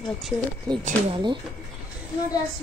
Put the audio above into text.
వచ్చి క్లిక్ చేయాలి.